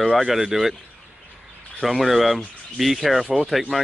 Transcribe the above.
So I got to do it. So I'm going to be careful, take my